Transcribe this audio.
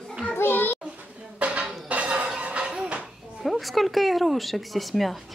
Ох, сколько игрушек здесь мягких.